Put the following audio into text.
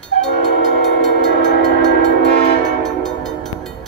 (no speech)